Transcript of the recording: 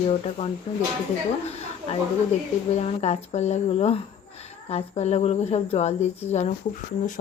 ভিডিওটা কন্টিনিউ দেখতে থেকো। আর এদিকে দেখতে পেলে আমার গাছপালাগুলোকে সব জল দিচ্ছি যেন খুব সুন্দর।